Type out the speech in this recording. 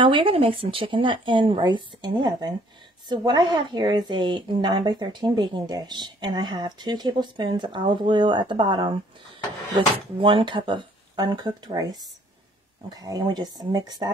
Now we're going to make some chicken and rice in the oven. So what I have here is a 9 by 13 baking dish, and I have 2 tablespoons of olive oil at the bottom with 1 cup of uncooked rice. Okay, and we just mix that.